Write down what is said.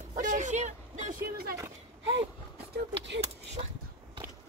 No, she was like, "Hey, stupid kid, shut the